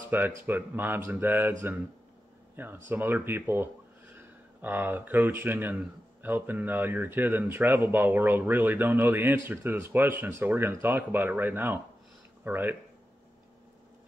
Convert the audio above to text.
Prospects, but moms and dads and some other people coaching and helping your kid in the travel ball world really don't know the answer to this question. So we're going to talk about it right now. All right.